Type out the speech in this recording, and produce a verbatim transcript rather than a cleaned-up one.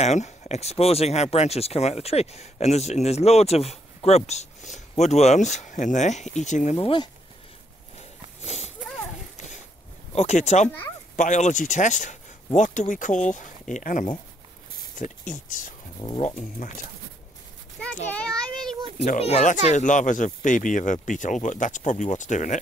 Down, exposing how branches come out of the tree, and there's and there's loads of grubs, woodworms in there eating them away. Okay, Tom, biology test. What do we call an animal that eats rotten matter? Daddy, I really want to be No, well, that's a larva's a baby of a beetle, but that's probably what's doing it.